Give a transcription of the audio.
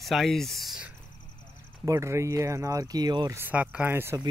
Size बढ़ रही है अनार की और शाखाएं सभी।